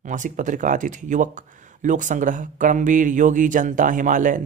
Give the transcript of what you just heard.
मासिक पत्रिका आती थी। युवक, लोक संग्रह, कर्मवीर, योगी, जनता, हिमालय,